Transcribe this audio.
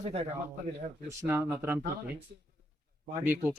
Krishna Natram Pete, me.